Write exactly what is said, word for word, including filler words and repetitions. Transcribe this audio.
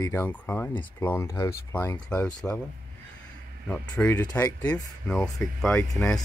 Don't Cry and his blonde host plainclothes lover. Not True Detective, Norfolk Bacon.